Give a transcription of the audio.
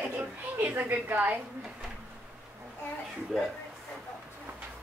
He's a good guy. True that.